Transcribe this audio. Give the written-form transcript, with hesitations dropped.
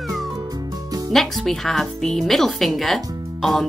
Next we have the middle finger on